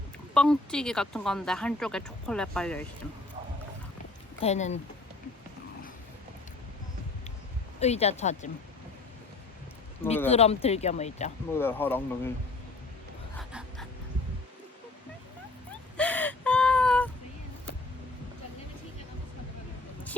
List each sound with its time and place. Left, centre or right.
0.3 s speech: centre
4.4 s speech: centre
7.8 s speech: centre
10.2 s speech: centre
11.5 s speech: centre
13.3 s a sound: centre
16.0 s gasp: centre